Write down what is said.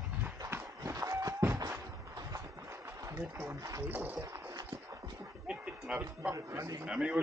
How many was